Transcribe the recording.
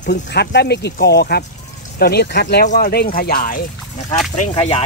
เพิ่งคัดได้ไม่กี่กอครับ ตอนนี้คัดแล้วก็เร่งขยายนะครับเร่งขยาย